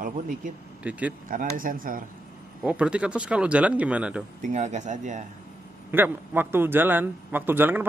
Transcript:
Walaupun dikit. Dikit. Karena ada sensor. Oh, berarti terus kalau jalan gimana dong? Tinggal gas aja. Enggak, waktu jalan kan.